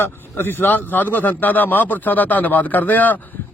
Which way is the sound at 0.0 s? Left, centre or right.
Left.